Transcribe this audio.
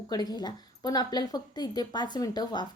उकड घ्यायला, पण आपल्याला फक्त इथे 5 मिनटं वाफ.